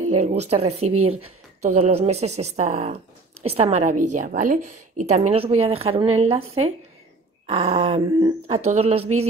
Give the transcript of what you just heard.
Les guste recibir todos los meses esta maravilla, ¿vale? Y también os voy a dejar un enlace a todos los vídeos.